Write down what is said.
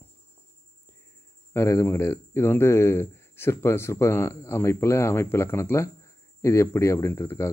வேறு எதுவும் கிடையாது. இது வந்து சிற்ப அமைப்பில், அமைப்பு இலக்கணத்தில் இது எப்படி அப்படின்றதுக்காக.